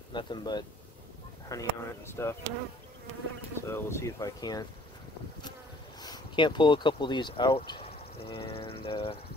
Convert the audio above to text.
Nothing but honey on it and stuff. So we'll see if I can't pull a couple of these out and